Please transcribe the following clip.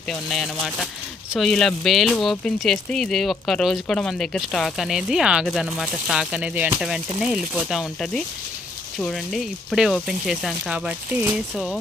ఉన్నాయన్నమాట. సో ఇలా bale open చేస్తే ఇది ఒక్క రోజు కూడా మన దగ్గర స్టాక్ అనేది ఆగదనమాట. స్టాక్ అనేది వెంట వెంటనే వెళ్ళిపోతూ ఉంటుంది. చూడండి, ఇప్పుడే ఓపెన్ చేసాం కాబట్టి సో.